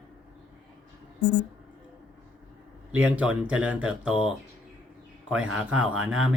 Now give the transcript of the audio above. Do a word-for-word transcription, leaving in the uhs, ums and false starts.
เลี้ยงจนเจริญเติบโต คอยหาข้าวหาน้ำ